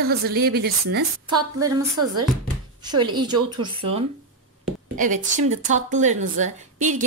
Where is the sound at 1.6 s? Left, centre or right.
Centre.